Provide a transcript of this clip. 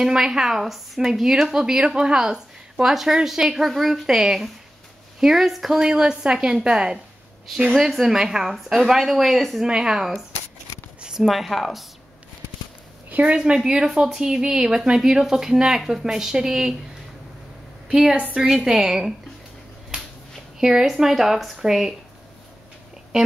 In my house, my beautiful, beautiful house. Watch her shake her groove thing. Here is Kalila's second bed. She lives in my house. Oh, by the way, this is my house. This is my house. Here is my beautiful TV with my beautiful Kinect with my shitty PS3 thing. Here is my dog's crate. And